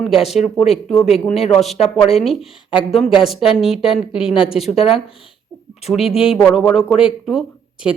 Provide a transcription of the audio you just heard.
গ্যাসের উপর একটুও বেগুনের রসটা পড়েনি, একদম গ্যাসটা neat and clean আছে। সুতরাং ছুরি দিয়েই বড় বড় করে একটু।